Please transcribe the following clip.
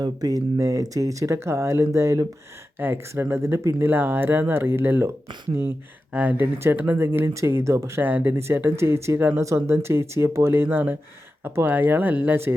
പിന്നെ ചേച്ചിയുടെ കാലെന്തായാലും ആക്സിഡന്റ്, അതിന്റെ പിന്നിൽ ആരാന്നറിയില്ലല്ലോ. ഇനി ആന്റണി ചേട്ടൻ എന്തെങ്കിലും ചെയ്തോ? പക്ഷേ ആന്റണി ചേട്ടൻ ചേച്ചിയെ കാണുന്നത് സ്വന്തം ചേച്ചിയെ പോലെയെന്നാണ്. അപ്പോൾ അയാളല്ല.